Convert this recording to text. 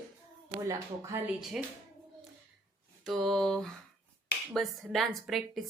Hall આખો ખાલી છે. તો બસ ડાન્સ પ્રેક્ટિસ.